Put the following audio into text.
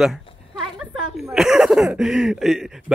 Hai masa.